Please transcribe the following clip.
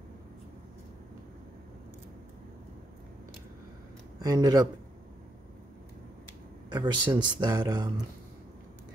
I ended up, ever since that